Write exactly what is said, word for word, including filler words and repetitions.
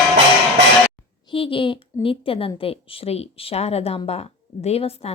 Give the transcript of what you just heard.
ಹೀಗೆ ನಿತ್ಯದಂತೆ ಶ್ರೀ ಶಾರದಾಂಬ ದೇವಸ್ಥಾನ.